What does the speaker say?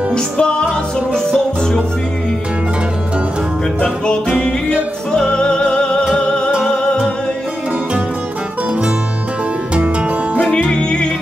Os pássaros vão se ouvir, cantando ao dia que vem. Menina.